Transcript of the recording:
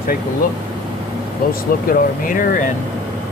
Take a look, close look at our meter, and